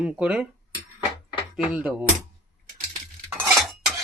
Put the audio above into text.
করে তেল দেবো।